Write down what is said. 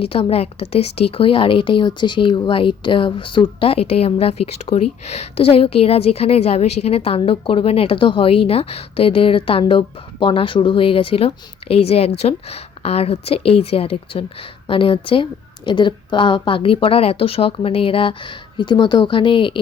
তো আমরা একটাতে স্টিক হই, আর এটাই হচ্ছে সেই হোয়াইট স্যুটটা, এটাই আমরা ফিক্সড করি। তো যাই হোক, এরা যেখানে যাবে সেখানে তাণ্ডব করবে না, এটা তো হয়ই না। তো এদের তাণ্ডব পনা শুরু হয়ে গেছিলো। এই যে একজন, আর হচ্ছে এই যে আরেকজন, মানে হচ্ছে এদের পাগড়ি পরার এত শখ, মানে এরা রীতিমতো ওখানে।